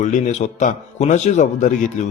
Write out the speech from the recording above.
गोल्डीने स्वतः खुनाची जबाबदारी घेतली होती.